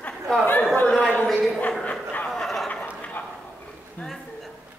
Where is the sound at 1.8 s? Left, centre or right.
Left.